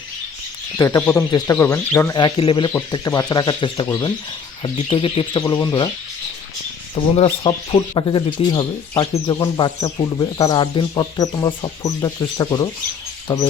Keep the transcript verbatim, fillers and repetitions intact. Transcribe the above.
তো এটা প্রথম চেষ্টা করবেন, ধরুন একই লেভেলে প্রত্যেকটা বাচ্চা রাখার চেষ্টা করবেন। আর দ্বিতীয় যে টিপসটা বলবো বন্ধুরা, তো বন্ধুরা সব ফুড পাখিকে দিতেই হবে। পাখির যখন বাচ্চা ফুটবে তার আট দিন পর থেকে তোমরা সব ফুড দেওয়ার চেষ্টা করো। তবে।